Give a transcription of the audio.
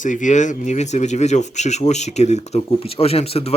Wie, mniej więcej będzie wiedział w przyszłości, kiedy to kupić. 820.